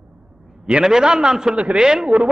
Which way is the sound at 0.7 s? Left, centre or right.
Centre.